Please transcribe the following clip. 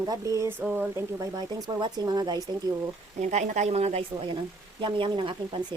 God bless all. Thank you. Bye-bye. Thanks for watching, mga guys. Thank you. Ayan, kain na tayo, mga guys. So, ayan ang yummy yummy ng aking pansit.